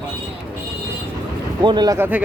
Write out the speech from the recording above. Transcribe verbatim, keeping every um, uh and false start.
কোন এলাকা থেকে?